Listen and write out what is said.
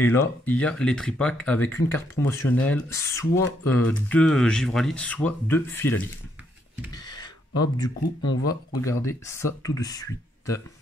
Et là, il y a les tripacks avec une carte promotionnelle, soit de Givrali, soit de Phyllali. Hop, du coup, on va regarder ça tout de suite.